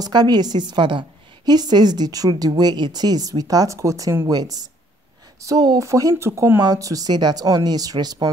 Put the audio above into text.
Kabiyesi's father, he says the truth the way it is without quoting words. So for him to come out to say that Ooni is responsible.